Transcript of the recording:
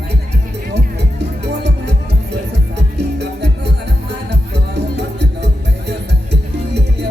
หัวลงหักสวยสดใสกับแต่น้องน้ำมาน้ำตัวน้องจะลองไปเลี้ยวสักเลี้ยว